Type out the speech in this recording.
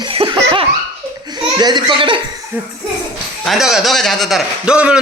जयदीप, पकड. आणि दोघांच्या हातात धरा, दोघं मिळून.